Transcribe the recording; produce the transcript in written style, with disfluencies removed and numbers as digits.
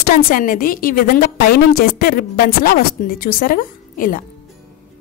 Consistency అనేది ఈ విధంగా పైనుంచి చేస్తే రిబ్బన్స్లా వస్తుంది, చూసారుగా ఇలా.